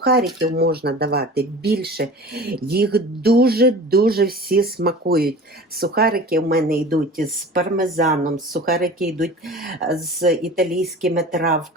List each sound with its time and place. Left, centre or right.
0.0 s speech: right
9.2 s speech: centre
9.8 s speech: right